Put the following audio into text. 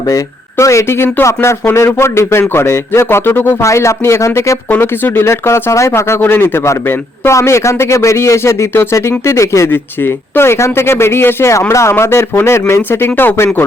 তো এটি কিন্তু আপনার ফোনের উপর ডিপেন্ড করে যে কতটুকু ফাইল আপনি এখান থেকে কোনো কিছু ডিলিট করা ছাড়াই ফাঁকা করে নিতে পারবেন। তো আমি এখান থেকে বেরিয়ে এসে দ্বিতীয় সেটিংটি দেখিয়ে দিচ্ছি। তো এখান থেকে বেরিয়ে এসে আমরা আমাদের ফোনের মেইন সেটিংটা ওপেন করব।